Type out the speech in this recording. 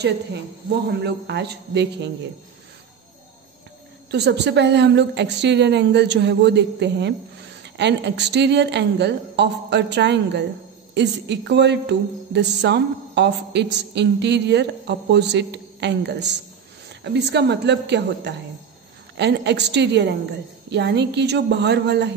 हैं वो हम लोग आज देखेंगे। तो सबसे पहले हम लोग एक्सटीरियर एंगल जो है वो देखते हैं। An exterior angle of a triangle is equal to the sum of its interior opposite angles. अब इसका मतलब क्या होता है? An exterior angle यानी कि जो बाहर वाला।